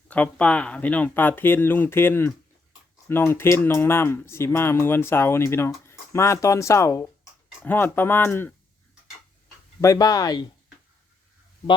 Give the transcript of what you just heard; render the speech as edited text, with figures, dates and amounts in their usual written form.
เขาป้าพี่น้องป้าเทนลุงเทน น้องเทนน้องน้ำสีมามือวันเสาร์นี่พี่น้อง มาตอนเช้า ฮอดประมาณ บ่ายๆ